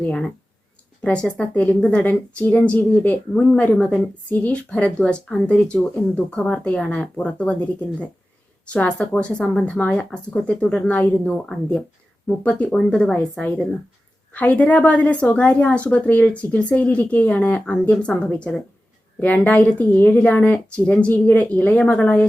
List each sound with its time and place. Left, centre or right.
0.0 s a woman's voice: centre
3.3 s a woman's voice: centre
12.4 s a woman's voice: centre
12.7 s speech: centre
14.3 s a woman's voice: centre